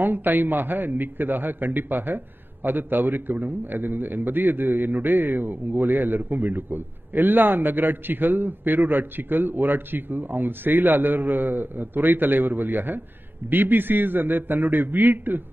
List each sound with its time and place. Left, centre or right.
0.0 s a man's voice: right